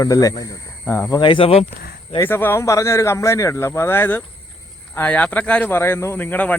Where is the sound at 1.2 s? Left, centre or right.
Left.